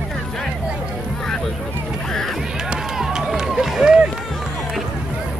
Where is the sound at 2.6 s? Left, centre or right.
Centre.